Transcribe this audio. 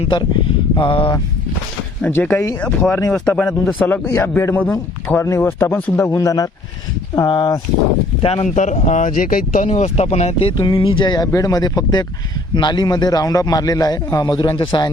नंतर जे काही फवारणी व्यवस्थापन आहे तुमचं सलग या बेडमधून फवारणी व्यवस्थापनसुद्धा होऊन जाणार. त्यानंतर जे काही तण व्यवस्थापन आहे ते तुम्ही मी ज्या या बेडमध्ये फक्त एक नालीमध्ये राऊंड अप मारलेला आहे मजुरांच्या सहाय्याने.